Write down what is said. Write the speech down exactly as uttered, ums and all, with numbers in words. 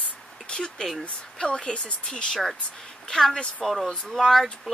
Cute things, pillowcases, t-shirts, canvas photos, large